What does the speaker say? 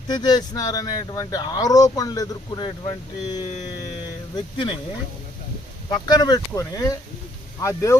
హత్య చేసినారనేటువంటి ఆరోపణలు ఎదుర్కొనేటువంటి వ్యక్తిని పక్కన పెట్టుకొని ఆ దేవుడు.